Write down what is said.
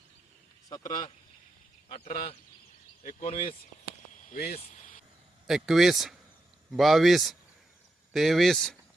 17, 18, 19, 20, 21, 22, 23.